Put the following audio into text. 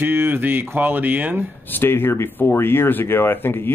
To the Quality Inn. Stayed here before years ago. I think it